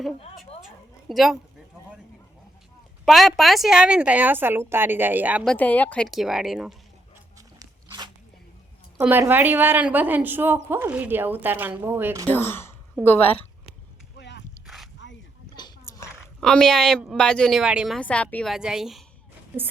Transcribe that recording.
જો પાસે આવે ને ત્યાં અસલ ઉતારી જાય. આ બધા એક હરખી વાડીનો. અમાર વાડી વાળાને બધાને શોખ હો વિડીયો ઉતારવાનો બહુ એકદમ. ગવાર. અમે આ બાજુની વાડીમાં ચા પીવા જઈએ.